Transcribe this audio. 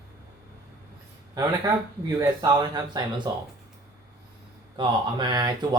แล้วนะครับ View Assault นะครับ ใส่มาสอง ก็เอามาจั่ว